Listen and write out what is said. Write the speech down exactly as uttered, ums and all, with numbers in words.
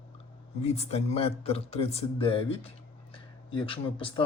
Відстань метр тридцять дев'ять. І якщо ми поставимо